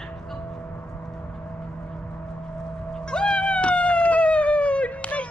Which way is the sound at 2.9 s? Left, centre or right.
Left.